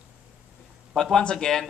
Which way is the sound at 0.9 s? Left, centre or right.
Centre.